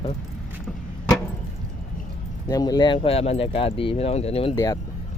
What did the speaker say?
ยามมื้อแลงค่อยบรรยากาศดีพี่น้อง เดี๋ยวนี้มันแดด